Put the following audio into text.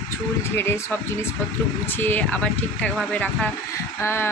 চুল ঝেড়ে সব জিনিসপত্র গুছিয়ে আবার ঠিকঠাকভাবে রাখা।